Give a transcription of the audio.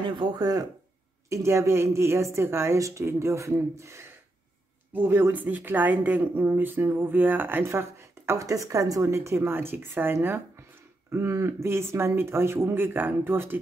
Eine Woche, in der wir in die erste Reihe stehen dürfen, wo wir uns nicht klein denken müssen, wo wir einfach, auch das kann so eine Thematik sein, ne? Wie ist man mit euch umgegangen? Durftet